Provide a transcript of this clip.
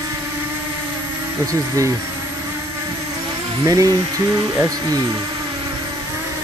This is the Mini 2 SE.